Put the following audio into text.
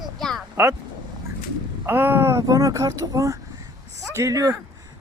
At. Aa, bana kartopu geliyor.